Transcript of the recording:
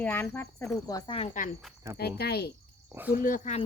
ร้านวัสดุก่อสร้างกัน ครับผม ใกล้ๆคุณเรือคำ